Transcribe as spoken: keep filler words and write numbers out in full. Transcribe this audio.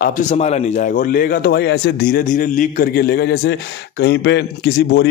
आपसे संभाला नहीं जाएगा। और लेगा तो भाई ऐसे धीरे धीरे लीक करके लेगा, जैसे कहीं पे किसी बोरी।